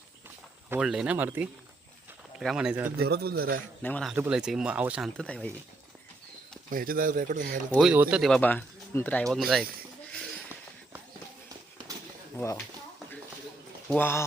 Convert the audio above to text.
Hold आहे ना मारुती, काय म्हणायचं मारुती? जोरात बोल जरा. नाही, मला हळू बोलायचं आहे. मग आवाज शांतच आहे बाई. मग ह्याच्यात रेकॉर्ड. होईल, होतं ते बाबा नंतर ऐकत मध्ये ऐक. वा वा.